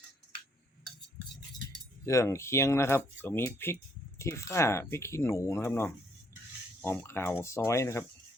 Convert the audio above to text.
เครื่องเคียงนะครับ ก็มีพริกชี้ฟ้าพริกขี้หนูนะครับเนาะ หอมขาวซอยนะครับ